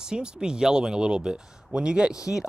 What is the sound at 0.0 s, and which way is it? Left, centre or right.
Speech, centre.